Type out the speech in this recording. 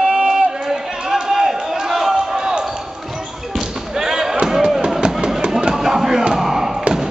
Und ab dafür!